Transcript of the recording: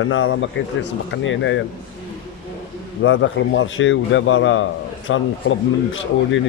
هنا راه ما كاينش اللي سبقني هنايا لهذاك ال marché، ودابا راه تنطلب من المسؤولين.